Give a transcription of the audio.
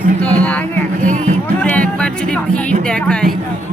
তো এই দূরে একবার যদি ভিড় দেখাই।